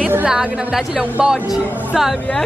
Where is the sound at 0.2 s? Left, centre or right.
Centre.